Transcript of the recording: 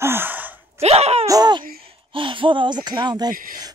Oh, I thought I was a clown then.